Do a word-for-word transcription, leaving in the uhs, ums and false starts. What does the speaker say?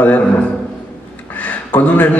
Cuaderno. Cuando uno es